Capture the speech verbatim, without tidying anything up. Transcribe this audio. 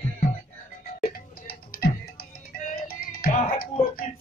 କାହାକୁ ରଖିଛୁ?